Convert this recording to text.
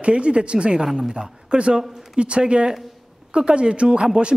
게이지 대칭성에 관한 겁니다. 그래서 이 책의 끝까지 쭉 한번 보시면.